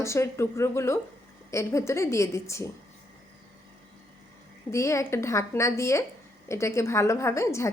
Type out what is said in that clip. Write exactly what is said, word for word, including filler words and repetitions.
মাংসের টুকরোগুলো এর ভেতরে দিয়ে দিচ্ছি। দিয়ে একটা ঢাকনা দিয়ে এটাকে ভালোভাবে ঝাঁকিয়ে।